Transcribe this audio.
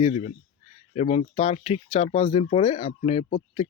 দিবেন। এবং তার ঠিক 4-5 দিন পরে আপনি প্রত্যেক।